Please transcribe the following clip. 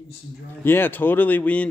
Yeah, totally weaned.